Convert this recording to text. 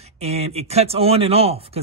And it cuts on and off because